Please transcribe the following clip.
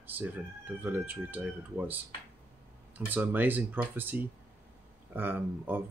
7, the village where David was. And so amazing prophecy of